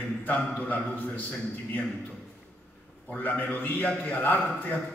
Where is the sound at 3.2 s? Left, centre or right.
Left.